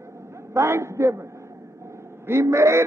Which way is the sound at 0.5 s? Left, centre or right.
Right.